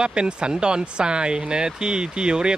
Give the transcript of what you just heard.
ว่าเป็นสันดอนทรายนะที่เรียก